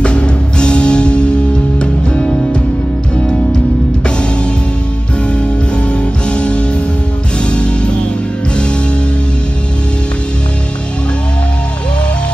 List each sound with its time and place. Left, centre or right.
0.0 s music: left
5.3 s music: left